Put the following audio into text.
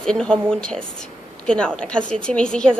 In Hormontest. Genau, da kannst du dir ziemlich sicher